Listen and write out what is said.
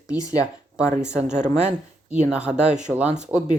Після Пари Сен-Жермен. І нагадаю, що Ланс обіграв.